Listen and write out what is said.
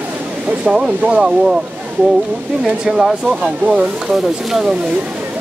少很多了。我5、6年前来的时候，好多人磕的，现在都没。